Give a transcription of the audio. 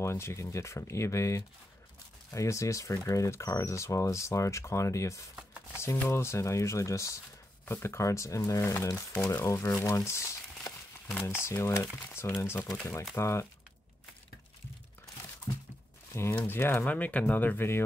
Ones you can get from eBay. I use these for graded cards as well as large quantity of singles, and I usually just put the cards in there and then fold it over once and then seal it so it ends up looking like that. And yeah, I might make another video.